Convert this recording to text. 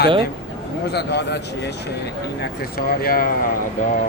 Musa Doda ci esce in accessoria do.